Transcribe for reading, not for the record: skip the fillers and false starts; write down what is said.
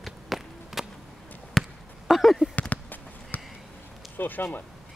So, schau mal.